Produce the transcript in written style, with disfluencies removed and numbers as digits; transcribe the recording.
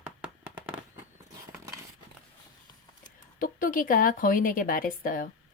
똑똑이가 거인에게 말했어요.